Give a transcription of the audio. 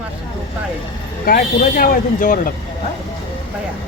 काय कुणाची हवा आहे तुमच्या वॉर्डात? भैया.